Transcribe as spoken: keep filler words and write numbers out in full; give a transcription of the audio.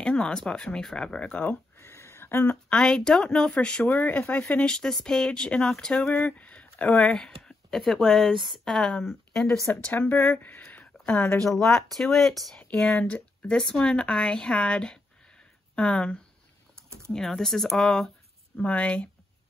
In-laws bought for me forever ago. And I don't know for sure if I finished this page in October or if it was um, end of September. Uh, there's a lot to it. And this one I had, um, you know, this is all my